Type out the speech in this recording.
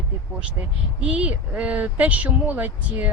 Кошти. І те, що молодь.